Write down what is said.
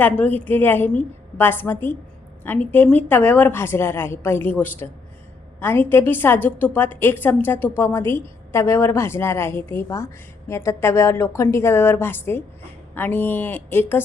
तांदूळ घेतलेले आहे मी बासमती, आणि ते मी तव्यावर भाजणार आहे पहिली गोष्ट. आणि ते बी साजूक तुपात, 1 चमचा तुपामध्ये तव्यावर भाजणार आहे. ते पहा, मी आता तव्यावर, लोखंडी तव्यावर भाजते आणि एकच.